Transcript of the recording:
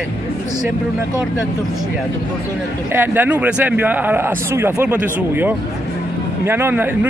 Sembra una corda attorcigliata, un cordone attorcigliato. Da noi per esempio a Suio, a forma di Suio, mia nonna, noi